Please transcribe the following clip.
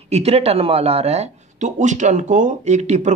इतने टन माल आ रहा है, तो उस टन को एक टिप्पर।